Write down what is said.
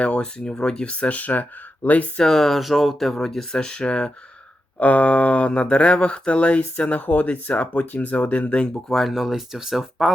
Осінню. Вроді все ще листя жовте, вроді все ще на деревах те листя знаходиться, а потім за один день буквально листя все впало.